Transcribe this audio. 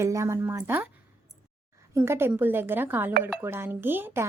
వెళ్ళామన్నమాట. ఇంకా టెంపుల్ దగ్గర కాళ్ళు కడుక్కోవడానికి.